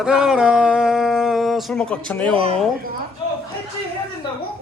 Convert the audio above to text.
따라 술먹 꽉 찼네요. 저 팔찌 해야 된다고?